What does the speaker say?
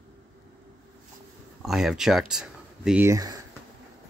I have checked the